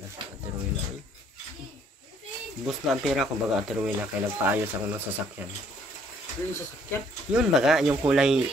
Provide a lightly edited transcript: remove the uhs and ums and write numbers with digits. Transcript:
Ate Rowena, oy. Bus na ang pera ko baga, Ate Rowena, kaya nagpaayos ako ng sasakyan. Ano yung sasakyan? Yun baga, yung kulay.